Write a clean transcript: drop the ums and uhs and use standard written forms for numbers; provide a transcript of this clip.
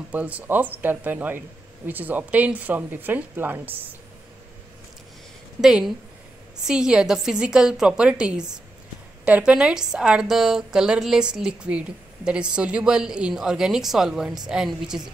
Examples of terpenoid which is obtained from different plants. Then see here the physical properties. Terpenoids are the colorless liquid that is soluble in organic solvents and which is